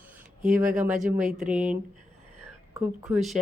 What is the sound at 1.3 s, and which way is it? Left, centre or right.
Speech, centre.